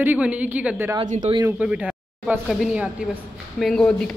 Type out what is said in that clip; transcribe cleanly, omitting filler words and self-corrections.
कोनी एक ही कदर आज ही तो इन ऊपर बिठा पास कभी नहीं आती, बस मैंगो दिख।